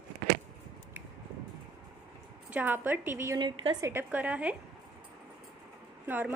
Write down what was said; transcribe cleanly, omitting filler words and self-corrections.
जहाँ पर TV unit का सेटअप करा है। नॉर्मल।